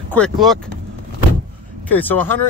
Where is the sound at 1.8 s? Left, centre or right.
Centre.